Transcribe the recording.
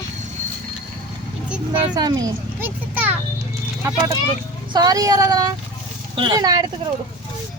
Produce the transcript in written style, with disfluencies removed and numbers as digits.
இந்தா சாமி, அப்பாட்ட கொடு. சாரி ஆராதனா, நான் எடுத்துக்கிறேன் விடு.